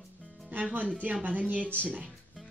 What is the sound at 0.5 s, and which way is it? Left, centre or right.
Speech, right.